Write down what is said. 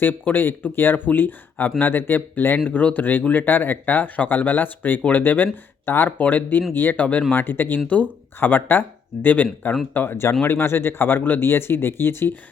Save করে একটু carefully আপনাদেরকে plant growth regulator একটা সকালবেলা স্প্রে করে দেবেন। তার পরের দিন গিয়ে টবের মাটিতে কিন্তু খাবারটা দেবেন, কারণ জানুয়ারি মাসে যে খাবারগুলো দিয়েছি দেখিয়েছি।